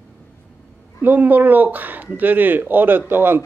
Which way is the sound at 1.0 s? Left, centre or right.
Right.